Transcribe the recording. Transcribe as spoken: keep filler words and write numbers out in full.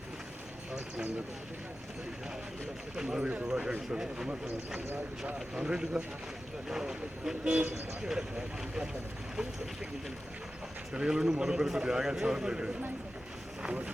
అందరికీ అందరికీ శుభాకాంక్షలు. నమస్తే, నమస్తే. రామరెడ్డి సార్, తెలుగులో మొదలు కొద్దిగా ఆగా.